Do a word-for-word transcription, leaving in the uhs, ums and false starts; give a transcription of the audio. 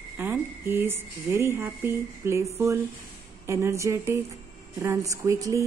And he is very happy, playful, energetic, runs quickly.